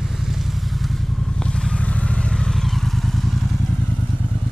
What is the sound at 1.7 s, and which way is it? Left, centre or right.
Vehicle, left.